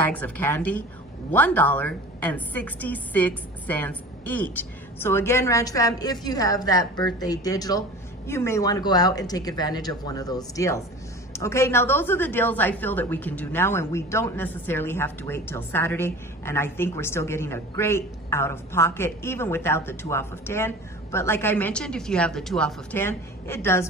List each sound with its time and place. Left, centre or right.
0.0 s a woman's voice: centre